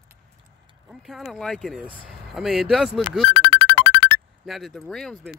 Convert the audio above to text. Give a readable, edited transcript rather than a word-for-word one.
I'm kind of liking this. I mean, it does look good on this car. Now that the rim's been